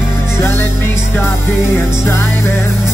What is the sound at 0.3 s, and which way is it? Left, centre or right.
Music, left.